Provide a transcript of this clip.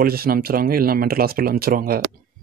Police station அனுப்பிச்சிருவாங்க, இல்லைனா mental hospital அனுப்பிச்சிருவாங்க.